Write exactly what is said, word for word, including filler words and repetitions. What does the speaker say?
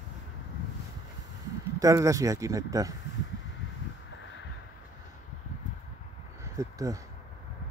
Tällaisiakin, että, että.